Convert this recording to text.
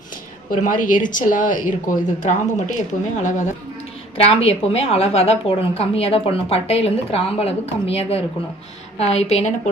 ஒரு மாதிரி எரிச்சலாக இருக்கும். இது கிராம்பு மட்டும் எப்போவுமே அளவாக தான், கிராம்பு எப்போவுமே அளவாக தான் போடணும், கம்மியாக தான் போடணும். பட்டையிலேருந்து கிராம்பு அளவு கம்மியாக தான் இருக்கணும். இப்போ என்னென்ன